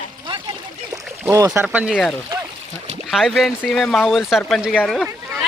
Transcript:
ఓ సర్పంచ్ గారు, hi friends, ఈమె మా ఊరి సర్పంచ్ గారు.